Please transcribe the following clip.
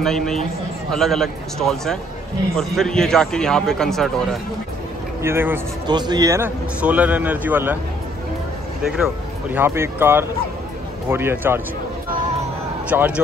नई नई अलग अलग स्टॉल्स हैं और फिर ये जाके यहाँ पे कंसर्ट हो रहा है। ये देखो दोस्तों, ये है ना सोलर एनर्जी वाला है, देख रहे हो। और यहाँ पे एक कार हो रही है चार्ज।